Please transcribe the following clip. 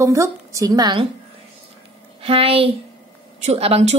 Công thức chính bằng 2 bằng chu.